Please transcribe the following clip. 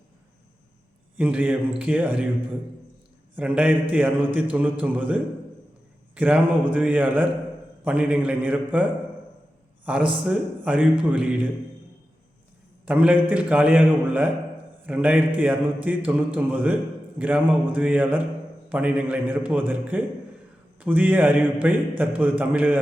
இன்றைய முக்கிய அறிவிப்பு: 2299 கிராம உதவியாளர் பணியிடங்களை நிரப்ப அரசு அறிவிப்பு வெளியீடு. தமிழகத்தில் காலியாக உள்ள 2299 கிராம உதவியாளர் பணியிடங்களை நிரப்புவதற்கு புதிய அறிவிப்பை தற்போது தமிழக.